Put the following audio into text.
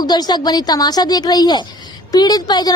दर्शक बनी तमाशा देख रही है। पीड़ित परिजन।